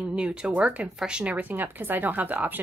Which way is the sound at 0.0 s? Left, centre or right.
Centre.